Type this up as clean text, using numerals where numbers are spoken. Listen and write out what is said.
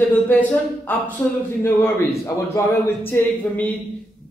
Disabled person? Absolutely no worries. Our driver will take the meat.